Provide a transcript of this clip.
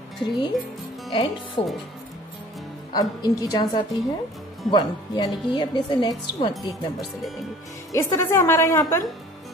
3 and 4। अब इनकी chance आती है 1, यानी कि ये अपने से नेक्स्ट 1 एक नंबर से ले लेंगे। इस तरह से हमारा यहाँ पर।